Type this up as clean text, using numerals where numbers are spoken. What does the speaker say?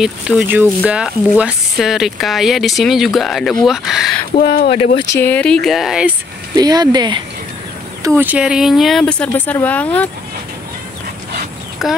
Itu juga buah serikaya. Di sini juga ada buah. Wow, ada buah ceri guys. Lihat deh. Tuh cerinya besar-besar banget. Kan?